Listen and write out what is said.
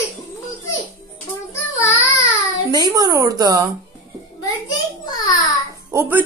Burada var. Ney var orada? Böcek var. O böcek.